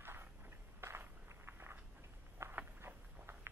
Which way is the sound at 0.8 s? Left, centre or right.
Right.